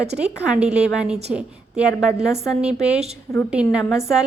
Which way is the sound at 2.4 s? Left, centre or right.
Centre.